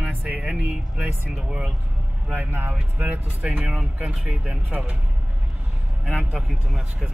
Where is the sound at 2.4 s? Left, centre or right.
Right.